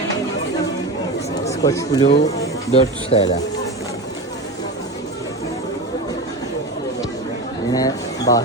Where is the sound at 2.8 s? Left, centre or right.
Centre.